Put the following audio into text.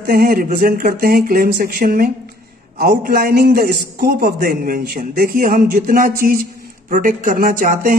हैं, रिप्रेजेंट करते हैं क्लेम सेक्शन में। Outlining the scope of the invention. देखिए, हम जितना चीज प्रोटेक्ट करना चाहते हैं।